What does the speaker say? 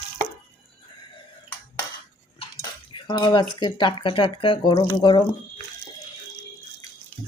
সব আজকে টাটকা টাটকা গরম গরম।